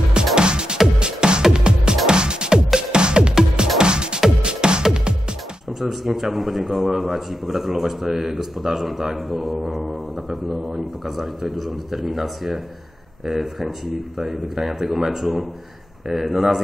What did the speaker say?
No przede wszystkim chciałbym podziękować i pogratulować tutaj gospodarzom, tak, bo na pewno oni pokazali tutaj dużą determinację w chęci tutaj wygrania tego meczu. No nas